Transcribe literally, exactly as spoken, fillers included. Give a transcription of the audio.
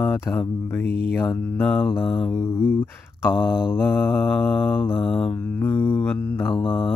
تبين له قال أعلم أن الله.